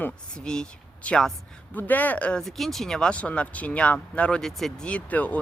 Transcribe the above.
Свій час. Буде закінчення вашого навчання, народяться діти,